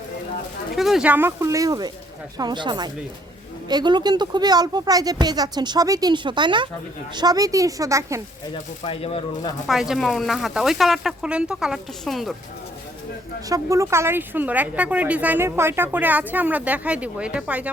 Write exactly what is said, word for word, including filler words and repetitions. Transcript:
শুধু জামা খুললেই হবে, সমস্যা নাই। এগুলো কিন্তু খুবই অল্প প্রাইজে পেয়ে যাচ্ছেন, সবই তিনশো, তাই না? সবই তিনশো। দেখেন। এই যে আপু, পায়জামা, রন্না, হাতা। পায়জামা, ওড়না, হাতা। ওই কালারটা খোলেন তো, কালারটা সুন্দর। সবগুলো কালারই সুন্দর। একটা করে ডিজাইনের কয়টা করে আছে আমরা দেখাই দিব। এটা পায়জামা।